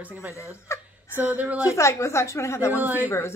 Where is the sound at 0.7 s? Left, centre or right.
Left.